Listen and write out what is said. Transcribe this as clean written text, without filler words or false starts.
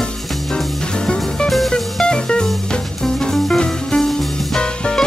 (no speech)